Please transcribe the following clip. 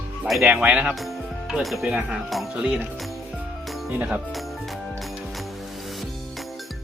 ไหลแดงไว้นะครับ เพื่อจะเป็นอาหารของเชอรี่นะ นี่นะครับ